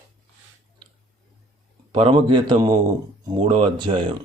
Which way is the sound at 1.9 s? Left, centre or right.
Right.